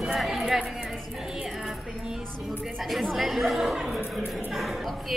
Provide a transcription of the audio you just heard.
Indra dengan Azmi, apa ni, semoga sukses selalu. Okey.